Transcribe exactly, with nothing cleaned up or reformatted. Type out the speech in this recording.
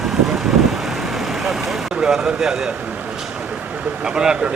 இப்படி வர்றதே அதே தமிழ்நாட்டோட.